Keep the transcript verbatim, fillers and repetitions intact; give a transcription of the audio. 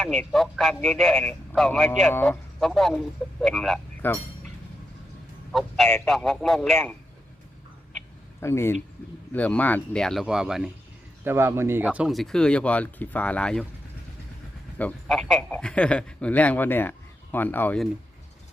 นี่ตกคักอยู่เด้อเก่ามาเชื่อตกก็โมงเต็มละ ครับ ตกแต่ตั้งหกโมงแรง ทั้งนี้เริ่มมาแดดแล้วพอบัดนี้ แต่ว่ามื้อนี้ก็ส่งสิคืออยู่พอขี้ฟ้าหลายอยู่ ครับ มื้อแรงบ่เนี่ยฮ้อนเอาอยู่นี่